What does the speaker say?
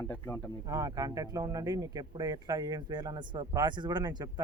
కాంటాక్ట్లో ఉంటాం మీకు. కాంటాక్ట్లో ఉండండి. మీకు ఎప్పుడు ఎట్లా ఏం చేయాలనే ప్రాసెస్ కూడా నేను చెప్తాను.